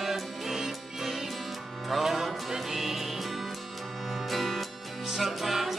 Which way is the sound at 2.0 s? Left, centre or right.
Centre.